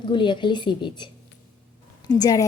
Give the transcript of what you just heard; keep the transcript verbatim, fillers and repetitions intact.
Guliakhali sea beach. যারা।